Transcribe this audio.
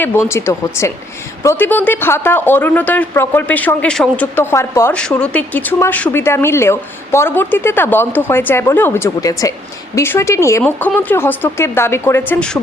বঞ্চিত হচ্ছেন। প্রতিবন্ধী ভাতা অরুণোদয় প্রকল্পের সঙ্গে সংযুক্ত হওয়ার পর শুরুতে কিছু মাস সুবিধা মিললেও পরবর্তীতে তা বন্ধ হয়ে যায় বলে অভিযোগ উঠেছে। বিষয়টি নিয়ে মুখ্যমন্ত্রীর হস্তক্ষেপ দাবি করেছেন।